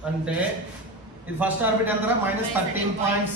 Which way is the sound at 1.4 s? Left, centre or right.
Centre.